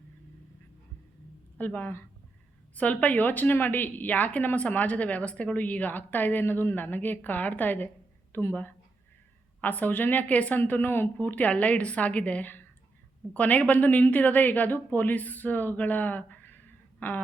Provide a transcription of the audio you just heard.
ಅಲ್ವಾ? ಸ್ವಲ್ಪ ಯೋಚನೆ ಮಾಡಿ, ಯಾಕೆ ನಮ್ಮ ಸಮಾಜದ ವ್ಯವಸ್ಥೆಗಳು ಈಗ ಆಗ್ತಾ ಇದೆ ಅನ್ನೋದು ನನಗೆ ಕಾಡ್ತಾ ಇದೆ ತುಂಬ. ಆ ಸೌಜನ್ಯ ಕೇಸಂತೂ ಪೂರ್ತಿ ಹಳ್ಳ ಹಿಡ್ಸಾಗಿದೆ. ಕೊನೆಗೆ ಬಂದು ನಿಂತಿರೋದೇ ಈಗ ಅದು ಪೊಲೀಸ್ಗಳ.